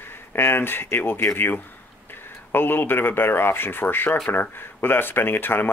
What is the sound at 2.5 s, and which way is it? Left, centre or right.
Speech, left.